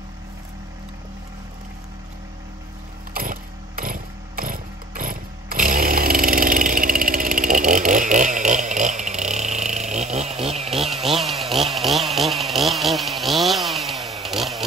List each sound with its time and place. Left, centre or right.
3.2 s vehicle: right
11.1 s chainsaw: centre